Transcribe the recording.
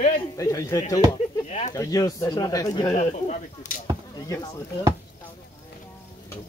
Cov yawg coob, cov yawg xwb.